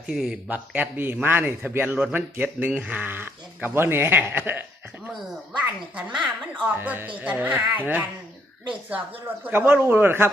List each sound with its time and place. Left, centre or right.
0.1 s a man's voice: centre
9.4 s a man's voice: right